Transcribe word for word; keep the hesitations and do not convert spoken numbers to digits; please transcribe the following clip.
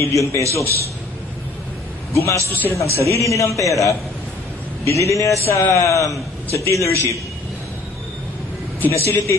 Million pesos. Gumastos sila ng sarili nilang pera, binili nila sa, sa dealership, finacilitate.